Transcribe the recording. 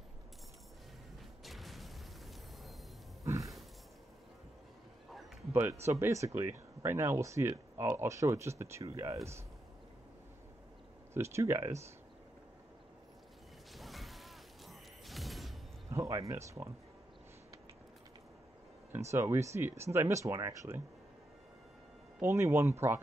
But so basically, right now we'll see it, I'll show it just the two guys. So there's two guys. Oh, I missed one. And so we see, since I missed one actually, only one proc.